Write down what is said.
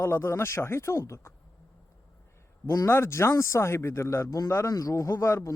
Ağladığına şahit olduk. Bunlar can sahibidirler. Bunların ruhu var.